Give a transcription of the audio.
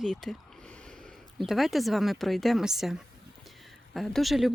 Квіти. Давайте з вами пройдемося. Дуже люблю.